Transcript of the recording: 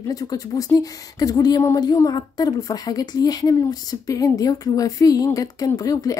البنات وكتبوسني، كتقول لي ماما اليوم عطر بالفرحه، قالت لي حنا من المتتبعين ديالك الوفيين، قالت كنبغيوك.